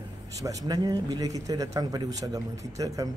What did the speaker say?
Sebab sebenarnya bila kita datang kepada usaha agama, kita akan